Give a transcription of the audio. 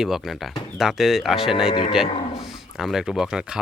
বকনাটা দাঁতে আসে নাই দুইটাই। আমরা একটু বকনার।